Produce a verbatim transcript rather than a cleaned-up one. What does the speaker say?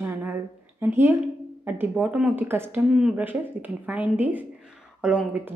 Channel. And here at the bottom of the custom brushes you can find these along with